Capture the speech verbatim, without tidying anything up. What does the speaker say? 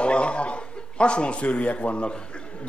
Ahol a hasonszőrűek vannak.